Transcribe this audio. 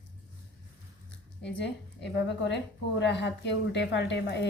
এই যে এভাবে করে পুরা হাতকে উল্টে পাল্টে।